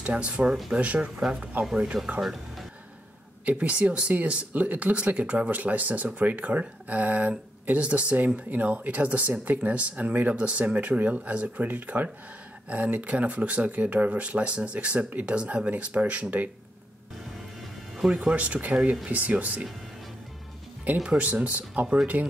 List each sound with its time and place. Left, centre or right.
0.1 s speech: right
2.0 s speech: centre
3.4 s speech: right
17.9 s speech: centre
18.3 s speech: right
20.9 s speech: right